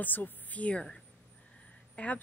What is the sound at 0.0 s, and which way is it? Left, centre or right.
Speech, left.